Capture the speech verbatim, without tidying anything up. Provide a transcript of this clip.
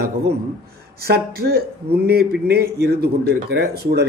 சற்று முன்னே பின்னே இருந்து கொண்டிருக்கிற சூழல்.